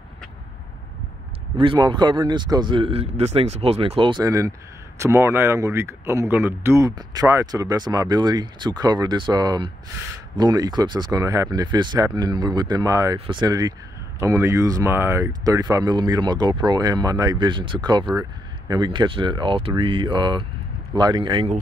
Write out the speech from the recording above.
The reason why I'm covering this because this thing's supposed to be close, and then tomorrow night I'm gonna try to the best of my ability to cover this lunar eclipse that's gonna happen. If it's happening within my vicinity, I'm gonna use my 35 millimeter, my GoPro, and my night vision to cover it, and we can catch it at all three lighting angles.